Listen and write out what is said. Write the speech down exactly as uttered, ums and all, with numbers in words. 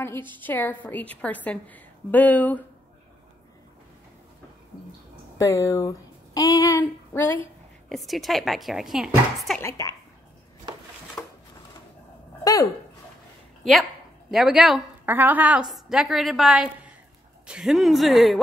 On each chair for each person. Boo. Boo. And really? It's too tight back here. I can't. It's tight like that. Boo. Yep. There we go. Our whole house decorated by Kinsey.